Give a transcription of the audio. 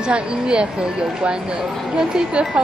像音乐盒有关的，你看这个好。